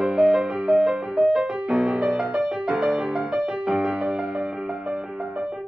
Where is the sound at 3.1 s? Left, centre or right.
Centre.